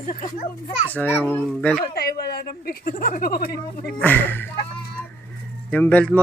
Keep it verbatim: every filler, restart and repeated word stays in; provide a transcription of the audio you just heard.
So yung belt, Tayo wala nang bigla. Yung belt mo.